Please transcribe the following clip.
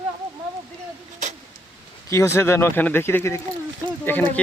কি হচ্ছে যেন এখানে? দেখি দেখি দেখি এখানে কি।